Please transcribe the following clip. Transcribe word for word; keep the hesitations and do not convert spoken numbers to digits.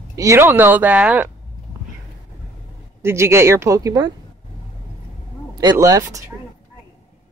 You don't know that. Did you get your Pokemon? No. It left. I'm trying to fight.